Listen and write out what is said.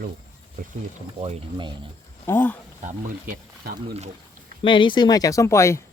ลูกไปซื้อสมปอยนะแม่นะ อ๋อ 37,000 36,000 แม่นี้ซื้อมาจากส้มปล่อย